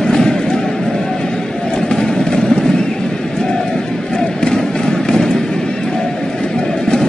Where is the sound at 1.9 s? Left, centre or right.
Centre.